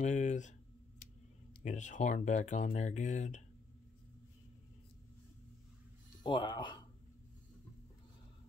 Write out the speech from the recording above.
Smooth. Get his horn back on there good. Wow.